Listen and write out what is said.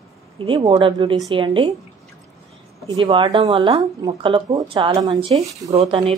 ఇది OWDC అండి. ఇది వాడడం వల్ల మొక్కలకు చాలా మంచి గ్రోత్ అనేది.